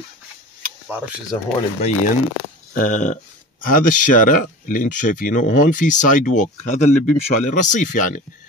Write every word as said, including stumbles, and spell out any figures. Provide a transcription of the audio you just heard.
بعرفش إذا هون مبين، آه هذا الشارع اللي أنتم شايفينه، وهون في sidewalk، هذا اللي بيمشوا عليه، الرصيف يعني.